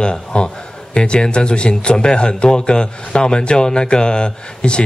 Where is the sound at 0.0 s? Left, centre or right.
Left.